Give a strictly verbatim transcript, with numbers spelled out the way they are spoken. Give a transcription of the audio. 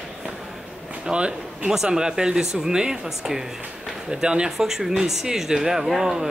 Alors, moi, ça me rappelle des souvenirs parce que la dernière fois que je suis venu ici, je devais avoir.